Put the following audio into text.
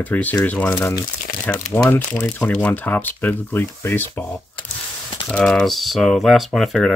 Series 1, and then I had one 2021 Topps Big League Baseball. So last one I figured.